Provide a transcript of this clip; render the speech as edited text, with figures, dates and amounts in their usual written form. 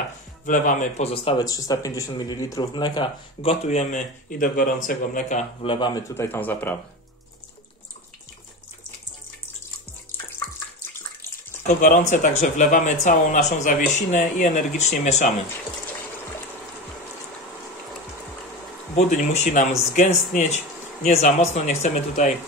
Wlewamy pozostałe 350 ml mleka, gotujemy i do gorącego mleka wlewamy tutaj tą zaprawę. To gorące, także wlewamy całą naszą zawiesinę i energicznie mieszamy. Budyń musi nam zgęstnieć, nie za mocno, nie chcemy tutaj